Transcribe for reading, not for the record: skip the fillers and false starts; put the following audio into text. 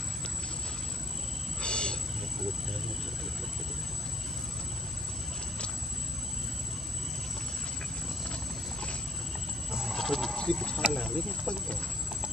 គួតទៅទៅស្លៀកឆាឡានេះពឹង។